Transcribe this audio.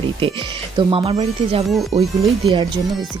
বাড়িতে। তো মামার বাড়িতে যাব ওইগুলোই দেওয়ার জন্য বেশি।